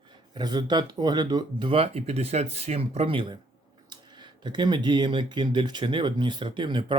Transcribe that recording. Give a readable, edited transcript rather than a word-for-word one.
Результат огляду 2,57 проміли. Такими діями Кіндель вчинив адміністративне